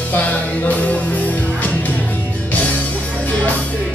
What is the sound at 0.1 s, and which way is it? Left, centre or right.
Music, left.